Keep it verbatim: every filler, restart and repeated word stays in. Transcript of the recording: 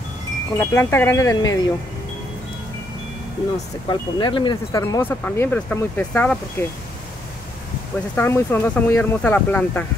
Con la planta grande del medio. No sé cuál ponerle. Mira, esta está hermosa también, pero está muy pesada porque pues está muy frondosa, muy hermosa la planta.